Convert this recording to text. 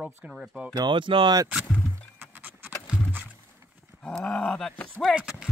Rope's gonna rip out. No, it's not. Ah, that switch!